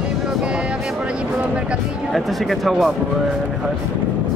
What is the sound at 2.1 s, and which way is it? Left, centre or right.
Speech, centre.